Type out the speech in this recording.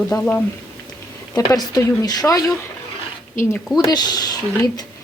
Додала. Тепер стою, мішаю і нікуди ж від.